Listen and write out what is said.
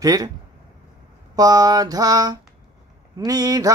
फिर पा धा नी धा।